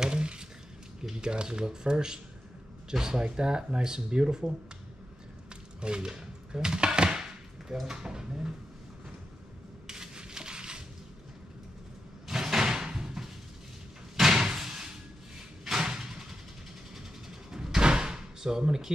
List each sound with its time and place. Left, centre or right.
0.0 s a sound: right
1.1 s speech: right
2.9 s speech: centre
3.2 s speech: right
5.8 s speech: right
9.8 s a sound: right
12.5 s door: centre
17.5 s door: right
18.7 s speech: centre